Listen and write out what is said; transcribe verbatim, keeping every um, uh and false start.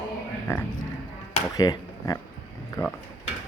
อ่ะ โอเคนะครับ ก็